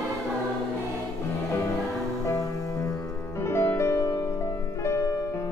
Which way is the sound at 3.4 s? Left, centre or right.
Left.